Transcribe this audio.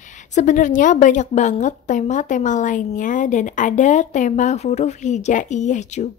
Sebenarnya banyak banget tema-tema lainnya dan ada tema huruf hijaiyah juga.